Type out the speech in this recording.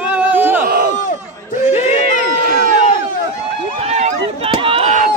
2, 3.